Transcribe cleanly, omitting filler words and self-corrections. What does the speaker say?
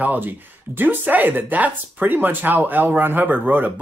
Do say that that's pretty much how L. Ron Hubbard wrote a